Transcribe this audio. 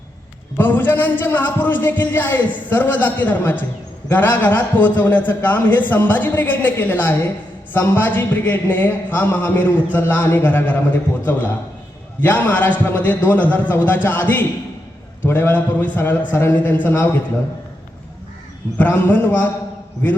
बहुजनांचे महापुरुष देखील जे आहे सर्व जाती धर्माचे घराघरात पोहोचवण्याचं काम हे संभाजी ब्रिगेडने केलेलं आहे. संभाजी ब्रिगेडने हा महामेरू उचलला आणि घराघरामध्ये पोहोचवला. या महाराष्ट्रामध्ये 2014च्या आधी, थोड्या वेळापूर्वी सरांनी त्यांचं नाव घेतलं, ब्राह्मणवाद विरुद्ध.